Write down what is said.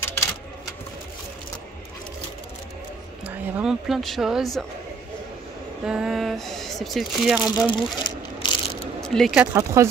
Il y a vraiment plein de choses. Ces petites cuillères en bambou. Les 4 à 3